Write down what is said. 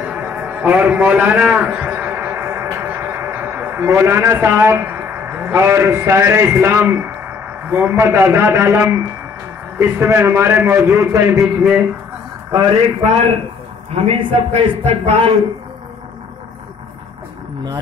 और मौलाना साहब और शायर इस्लाम मोहम्मद आज़ाद आलम इस समय हमारे मौजूद हैं बीच में। और एक बार हम इन सब का इस्तकबाल।